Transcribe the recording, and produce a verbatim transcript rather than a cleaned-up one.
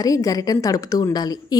గరిటెను తడుపుతూ ఉండాలి. ఈ.